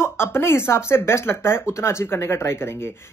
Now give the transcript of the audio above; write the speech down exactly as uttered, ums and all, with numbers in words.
तो अपने हिसाब से बेस्ट लगता है उतना अचीव करने का ट्राई करेंगे।